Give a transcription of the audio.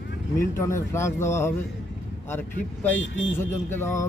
মিল্টনের flux দেওয়া হবে। আর fifth prize 300 জনকে দেওয়া হবে।